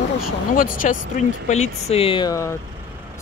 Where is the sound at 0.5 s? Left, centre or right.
Left.